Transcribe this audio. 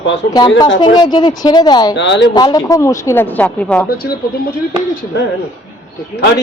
ক্যাম্পাসিংয়ে যদি ছেড়ে দেয় তাহলে তাহলে মুশকিল। খুব মুশকিল আছে চাকরি পাওয়া। আপনার ছেলে প্রথম বছরই পেয়ে গেছিল? হ্যাঁ, থার্ড।